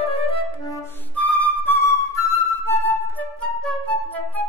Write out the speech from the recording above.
(no speech)